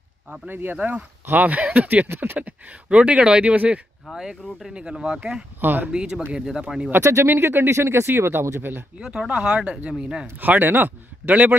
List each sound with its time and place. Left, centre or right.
0.5 s speech: right
0.7 s speech: right
4.1 s speech: centre
5.6 s speech: right
5.9 s speech: centre
7.0 s speech: right
9.0 s speech: centre
10.3 s speech: right